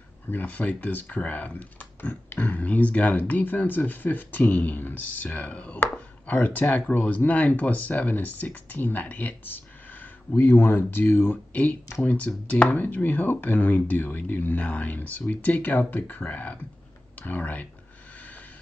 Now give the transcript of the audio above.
We're going to fight this crab. He's got a defense of 15, so our attack roll is 9 plus 7 is 16. That hits. We want to do 8 points of damage, we hope, and we do. We do 9. So we take out the crab. All right.